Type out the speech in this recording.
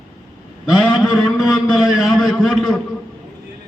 దాదాపు 250 కోట్లు.